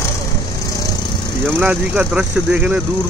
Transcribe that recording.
यमुना जी का दृश्य देखने दूर।